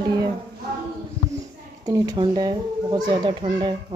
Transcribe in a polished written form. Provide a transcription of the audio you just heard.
है, इतनी ठंड है, बहुत ज़्यादा ठंड है।